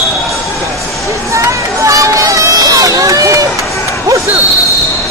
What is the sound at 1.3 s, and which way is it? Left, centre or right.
Run, right.